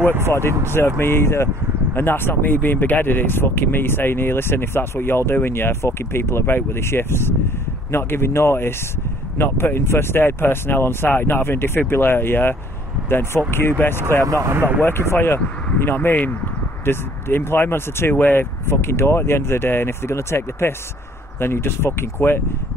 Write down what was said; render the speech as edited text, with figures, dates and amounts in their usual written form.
Worked for didn't deserve me either. And that's not me being big-headed, it's fucking me saying here, listen, if that's what you're doing, yeah, fucking people about with the shifts, not giving notice, not putting first aid personnel on site, not having a defibrillator, yeah, then fuck you, basically. I'm not working for you. You know what I mean? Employment's a two-way fucking door at the end of the day, and if they're going to take the piss, then you just fucking quit.